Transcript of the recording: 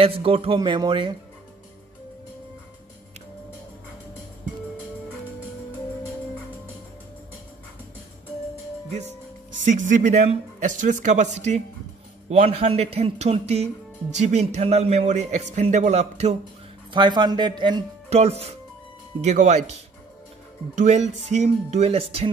Let's go to memory. This 6 GB RAM, storage capacity 120 GB internal memory, expandable up to 512 gigabyte. Dual SIM, dual stand.